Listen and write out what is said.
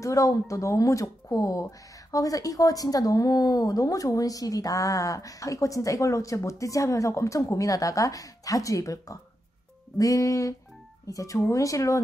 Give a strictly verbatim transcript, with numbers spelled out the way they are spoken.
부드러움도 너무 좋고, 어, 그래서 이거 진짜 너무 너무 좋은 실이다. 아, 이거 진짜 이걸로 진짜 못 뜨지 하면서 엄청 고민하다가 자주 입을 거. 늘 이제 좋은 실로.